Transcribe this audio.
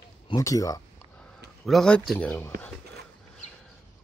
向きが。裏返ってんじゃないこれ。